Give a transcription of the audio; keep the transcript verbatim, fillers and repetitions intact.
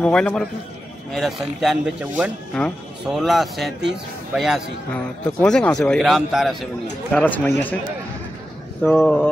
Mobile number अपना? मेरा संतानवे चौवन हाँ सोलह सैंतीस बयासी। हाँ, तो कौन से गांव से भाई? ग्राम तारा सेवनिया। तारा सेवनिया से। तो।